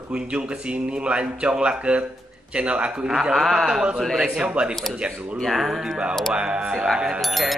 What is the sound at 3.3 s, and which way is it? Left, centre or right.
Speech, centre.